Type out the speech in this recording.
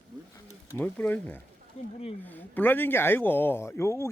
뭐 부러졌네. 그럼 물이 부러진 게 아니고 요.